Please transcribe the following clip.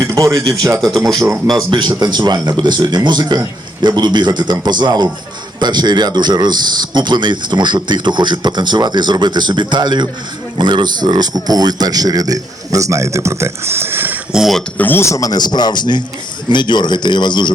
Підбори, дівчата, тому що у нас більше танцювальна буде сьогодні музика. Я буду бігати там по залу. Перший ряд уже розкуплений, тому що ті, хто хочуть потанцювати і зробити собі талію, вони розкуповують перші ряди. Ви знаєте про те. От. Вуса в мене справжні, не дергайте, я вас дуже.